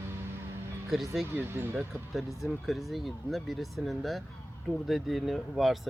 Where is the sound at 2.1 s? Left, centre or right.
Centre.